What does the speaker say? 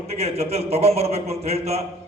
ಒಟ್ಟಿಗೆ ಜೊತೆಲಿ ತಗೊಂಡ್ಬರ್ಬೇಕು ಅಂತ ಹೇಳ್ತಾ.